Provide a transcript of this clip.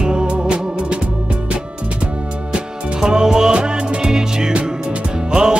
How I need you, how